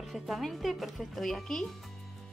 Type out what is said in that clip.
Perfectamente, perfecto. Y aquí.